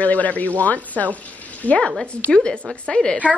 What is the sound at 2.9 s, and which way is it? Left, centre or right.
Speech, left.